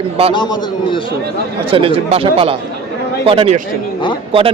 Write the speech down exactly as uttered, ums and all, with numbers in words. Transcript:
বা- না, আমাদের নিজস্ব। আচ্ছা, নিজের বাসা পালা। কটা নিয়ে আসছেন? কটা?